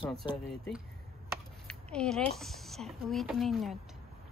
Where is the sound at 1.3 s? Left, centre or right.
Centre.